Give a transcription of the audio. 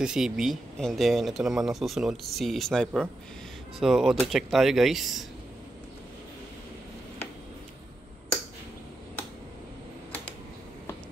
Si CB, and then ito naman ang susunod, si Sniper. So auto check tayo guys.